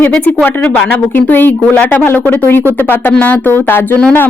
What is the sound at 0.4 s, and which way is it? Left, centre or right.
A woman's voice, left.